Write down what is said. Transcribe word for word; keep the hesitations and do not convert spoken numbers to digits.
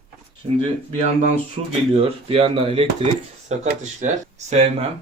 Şimdi bir yandan su geliyor, bir yandan elektrik. Sakat işler. Sevmem.